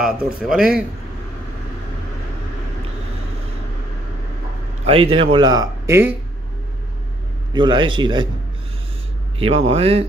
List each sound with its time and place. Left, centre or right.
0.4 s speech: centre
4.8 s speech: right
7.5 s speech: centre
9.4 s speech: right